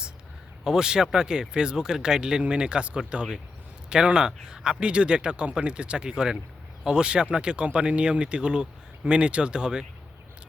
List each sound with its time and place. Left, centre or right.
0.6 s speech: centre